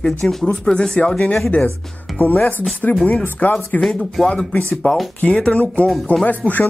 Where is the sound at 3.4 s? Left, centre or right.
Left.